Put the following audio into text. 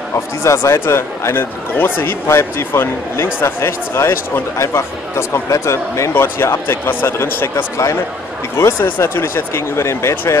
Auf dieser Seite eine große Heatpipe, die von links nach rechts reicht und einfach das komplette Mainboard hier abdeckt, was da drin steckt, das kleine. Die Größe ist natürlich jetzt gegenüber dem Baytrail